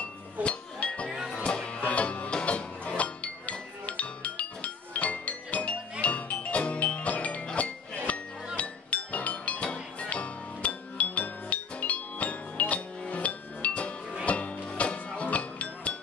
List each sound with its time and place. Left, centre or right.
0.0 s music: left